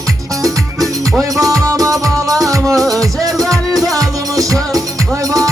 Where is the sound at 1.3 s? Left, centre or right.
Right.